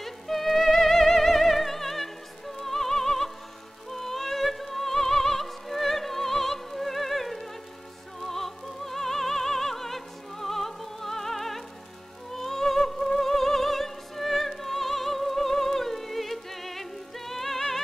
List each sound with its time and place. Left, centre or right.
0.0 s music: centre
3.9 s opera: centre
8.2 s music: centre
12.4 s opera: centre
17.3 s music: centre